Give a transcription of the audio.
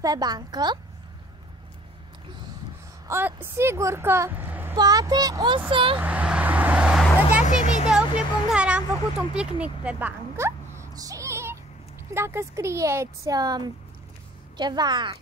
Pe bancă. Sigur că poate o să vedeți și videoclipul în care am făcut un picnic pe bancă și dacă scrieți ceva.